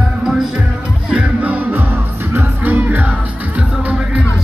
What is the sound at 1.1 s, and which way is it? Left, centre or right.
Music, right.